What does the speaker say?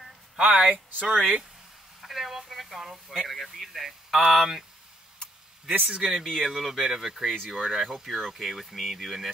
Hi, sorry. Hi there, welcome to McDonald's. What can I get for you today? This is going to be a little bit of a crazy order. I hope you're okay with me doing this.